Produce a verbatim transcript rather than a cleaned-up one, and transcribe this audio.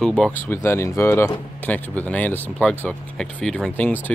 Toolbox with that inverter connected with an Anderson plug, so I can connect a few different things to.